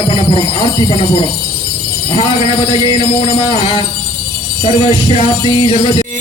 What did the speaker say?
பண்ண போறோம், ஆர்த்தி பண்ண போறோம். மகாகணபதயே நமோ நம. சர்வஸ்யாப்தி சர்வ.